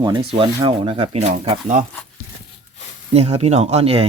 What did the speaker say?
หัวในสวนเฮานะครับ พี่น้องครับเนาะ นี่ครับพี่น้องอ่อนแอ